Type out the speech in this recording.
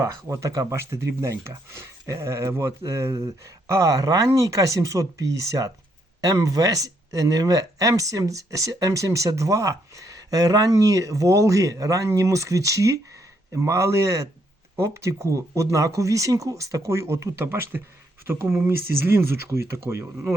От така, бачите, дрібненька. Вот. А ранній К-750, МВ, не МВ, М7, М72, ранні Волги, ранні Москвичі мали оптику однаковісіньку з такою, отут, та бачите, в такому місці з лінзочкою такою. Ну,